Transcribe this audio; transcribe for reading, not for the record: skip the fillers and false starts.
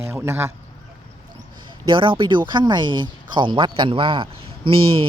นะคะ เดี๋ยวเราไปดูข้างในของวัดกันว่ามี